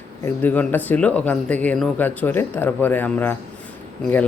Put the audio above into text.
1-2 ঘন্টা ছিল। ওখান থেকে নৌকা চড়ে তারপরে আমরা গেলাম।